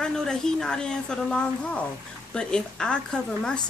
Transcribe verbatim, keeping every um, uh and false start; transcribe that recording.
I know that he not in for the long haul. But if I cover myself